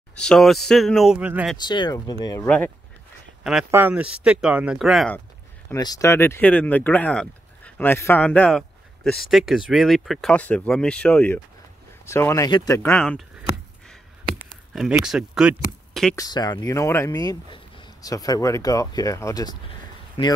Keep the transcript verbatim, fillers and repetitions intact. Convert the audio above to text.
So I was sitting over in that chair over there, right? And I found this stick on the ground. And I started hitting the ground. And I found out the stick is really percussive. Let me show you. So when I hit the ground, it makes a good kick sound. You know what I mean? So if I were to go here, I'll just kneel.